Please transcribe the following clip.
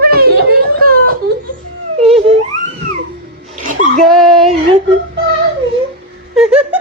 Gago.